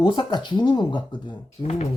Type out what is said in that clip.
오사카 주니문 갔거든. 주니문.